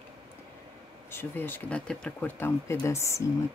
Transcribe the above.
Deixa eu ver, acho que dá até pra cortar um pedacinho.